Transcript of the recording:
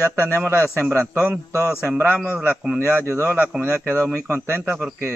Ya tenemos la de Sembrantón, todos sembramos, la comunidad ayudó, la comunidad quedó muy contenta porque